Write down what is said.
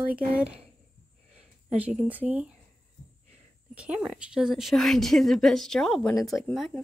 Really good. As you can see, the camera just doesn't show I did the best job when it's like magnified.